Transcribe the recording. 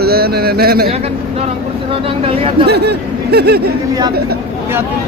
Saya nenek-nenek. Ya kan dorong kursi roda udah lihat. Lihat.